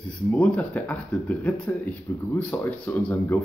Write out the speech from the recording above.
Es ist Montag, der 8.3. Ich begrüße euch zu unserem Go.